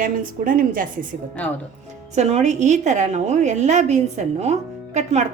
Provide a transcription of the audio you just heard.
Vitamins ಕೂಡ ನಿಮ್ಗೆ ಜಾಸ್ತಿ ಸಿಗುತ್ತೆ. ಹೌದು. ಸೊ ನೋಡಿ, ಈ ಥರ ನಾವು ಎಲ್ಲ ಬೀನ್ಸನ್ನು ಕಟ್.